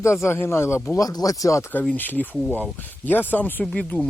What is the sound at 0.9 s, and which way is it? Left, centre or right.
Speech, left.